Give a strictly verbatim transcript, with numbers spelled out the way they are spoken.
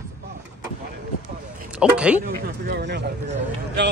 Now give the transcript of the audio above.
Okay.